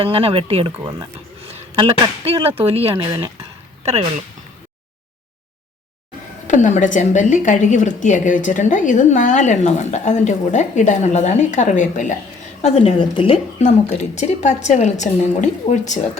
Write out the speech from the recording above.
എങ്ങനെ വെട്ടിയെടുക്കുമെന്ന്. നല്ല കട്ടിയുള്ള തൊലിയാണ് ഇതിന്. ഇത്രയേ ഉള്ളൂ. ഇപ്പം നമ്മുടെ ചെമ്പല്ലി കഴുകി വൃത്തിയാക്കി വെച്ചിട്ടുണ്ട്. ഇത് 4 എണ്ണമുണ്ട്. അതിന്റെ കൂടെ ഇടാനുള്ളതാണ് ഈ കറിവേപ്പില. അതിനകത്തിൽ നമുക്കൊരു ഇച്ചിരി പച്ച വെളിച്ചെണ്ണയും കൂടി ഒഴിച്ച് വെക്കാം.